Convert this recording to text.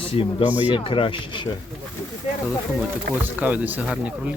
7. Дома є краще ще. Телефонуйте, кого цікавить, десь гарні кролі.